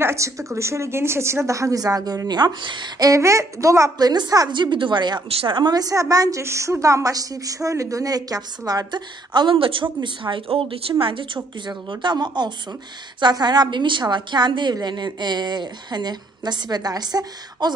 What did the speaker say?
Açıklık oluyor. Şöyle geniş açıyla daha güzel görünüyor. Ve dolaplarını sadece bir duvara yapmışlar. Ama mesela bence şuradan başlayıp şöyle dönerek yapsalardı alan da çok müsait olduğu için bence çok güzel olurdu ama olsun. Zaten Rabbim inşallah kendi evlerini hani nasip ederse o